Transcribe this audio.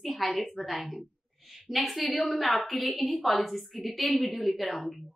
के हाईलाइट्स बताए हैं। नेक्स्ट वीडियो में मैं आपके लिए इन्हीं कॉलेजेस की डिटेल वीडियो लेकर आऊंगी।